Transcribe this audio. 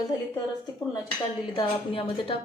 झाली तरच ती पुरणाची काढलेली डाळ आपण यामध्ये टाकू.